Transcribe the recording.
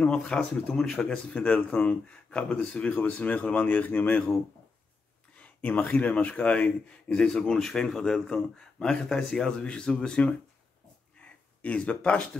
מ'האט חתונה טאר מען נישט פארגעסן פון די עלטערן, כבד את אביך ואת אמך למען יאריכון ימיך, און מאכילו ומשקהו, און זע ס'זאל גארנישט פעלן פאר די עלטערן, מהיכי תיתי יעזוב איש את אביו ואת אמו. איז בפשטות.